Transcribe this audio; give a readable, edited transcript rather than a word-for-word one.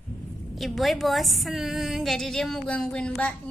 Iboy bosen, jadi dia mau gangguin mbaknya.